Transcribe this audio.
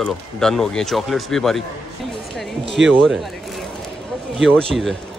चलो डन हो गई हैं चॉकलेट्स भी हमारी। ये और है, ये और चीज़ है।